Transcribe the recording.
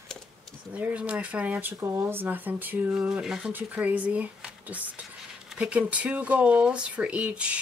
So there's my financial goals. Nothing too crazy. Just picking two goals for each.